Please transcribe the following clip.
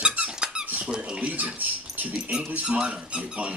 To swear allegiance to the English monarchy upon.